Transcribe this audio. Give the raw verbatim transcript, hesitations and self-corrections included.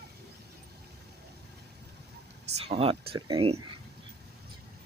It's hot today.